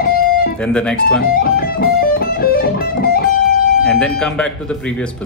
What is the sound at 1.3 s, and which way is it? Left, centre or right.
Music, left.